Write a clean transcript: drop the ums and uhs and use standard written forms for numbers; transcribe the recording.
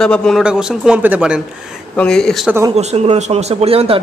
বা 15টা question common পেতে পারেন এবং এক্সট্রা তখন কোশ্চেনগুলোর সমস্যা পড়ে যাবেন। তার।